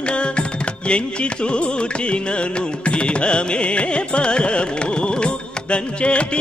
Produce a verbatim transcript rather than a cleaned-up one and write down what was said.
ఎంచి చూచినను ఇహమే పరము దంచేటి.